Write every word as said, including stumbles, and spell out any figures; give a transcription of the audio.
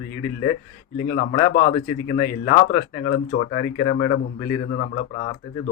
വീടില്ലേ, ഇല്ലെങ്കിൽ നമ്മളെ ബാധിച്ചിരിക്കുന്ന എല്ലാ പ്രശ്നങ്ങളും ചോറ്റാനിക്കരമ്മയുടെ മുമ്പിലിരുന്ന് നമ്മൾ പ്രാർത്ഥിച്ച്.